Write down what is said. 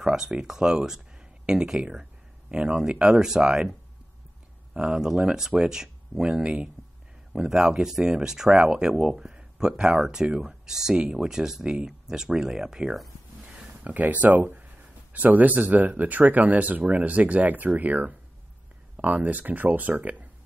Crossfeed closed indicator. And on the other side, the limit switch, when the valve gets to the end of its travel, it will put power to C, which is this relay up here. Okay, so this is the trick on this is we're going to zigzag through here on this control circuit.